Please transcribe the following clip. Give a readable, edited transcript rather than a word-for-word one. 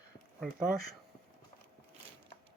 Вольтаж.